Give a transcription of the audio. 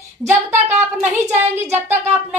जब तक आप नहीं जाएंगी, जब तक आप।